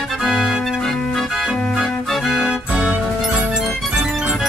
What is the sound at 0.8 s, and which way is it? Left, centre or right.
Organ, centre.